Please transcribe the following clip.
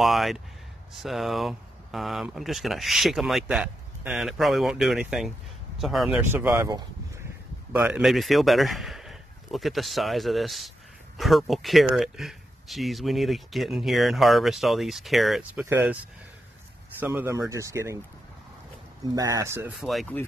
Wide. So I'm just gonna shake them like that, and it probably won't do anything to harm their survival, but it made me feel better. Look at the size of this purple carrot. Jeez, we need to get in here and harvest all these carrots because some of them are just getting massive. Like, we've